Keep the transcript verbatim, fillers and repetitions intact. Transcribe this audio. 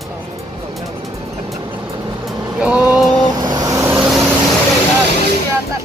Yo.